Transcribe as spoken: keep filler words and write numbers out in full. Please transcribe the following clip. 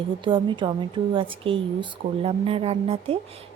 যেহেতু আমি টমেটো আজকে ইউজ করলাম না রান্নাতে।